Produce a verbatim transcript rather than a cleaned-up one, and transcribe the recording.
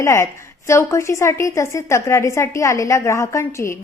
कार्यालयात चौकशीसाठी तसेच तक्रारीसाठी आलेल्या ग्राहकांची.